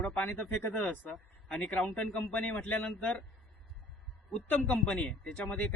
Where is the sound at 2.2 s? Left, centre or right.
Left.